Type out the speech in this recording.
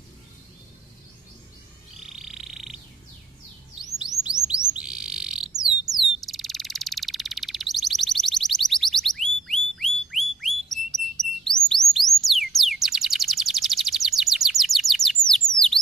(no speech)